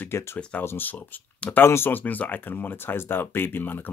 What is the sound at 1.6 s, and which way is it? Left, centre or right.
Speech, left.